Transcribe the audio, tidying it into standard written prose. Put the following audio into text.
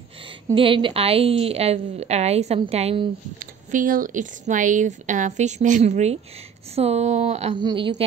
Then I sometimes feel it's my fish memory. So you can.